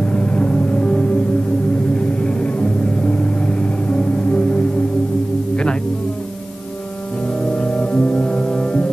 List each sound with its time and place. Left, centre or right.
0.0 s music: left
7.5 s music: left